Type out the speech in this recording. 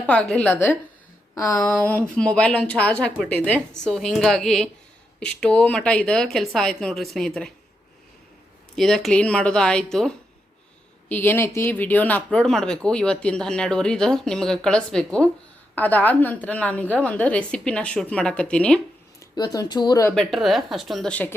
ಆಗಲಿಲ್ಲ ಅದು. ಮೊಬೈಲ್ ಒಂದು ಚಾರ್ಜ್ ಹಾಕಿಬಿಟ್ಟಿದ್ದೆ. ಸೊ ಹೀಗಾಗಿ ಇಷ್ಟೋ ಮಟ ಇದು ಕೆಲಸ ಆಯ್ತು ನೋಡ್ರಿ ಸ್ನೇಹಿತರೆ. ಇದು ಕ್ಲೀನ್ ಮಾಡೋದು ಆಯಿತು. ಈಗೇನೈತಿ, ವಿಡಿಯೋನ ಅಪ್ಲೋಡ್ ಮಾಡಬೇಕು. ಇವತ್ತಿಂದ 12:30ದು ನಿಮಗೆ ಕಳಿಸ್ಬೇಕು. ಅದಾದ ನಂತರ ನಾನೀಗ ಒಂದು ರೆಸಿಪಿನ ಶೂಟ್ ಮಾಡಾಕತ್ತೀನಿ. ಇವತ್ತೊಂದು ಚೂರು ಬೆಟ್ರ್, ಅಷ್ಟೊಂದು ಸೆಕೆ.